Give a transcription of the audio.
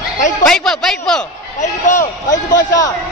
పైకి పో, పైకి పో, పైకి పో, పైకి పోసా.